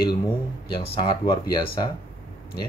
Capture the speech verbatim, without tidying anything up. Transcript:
Ilmu yang sangat luar biasa, ya.